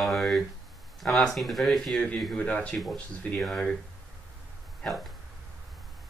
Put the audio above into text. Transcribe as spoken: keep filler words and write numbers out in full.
I'm asking the very few of you who would actually watch this video, help.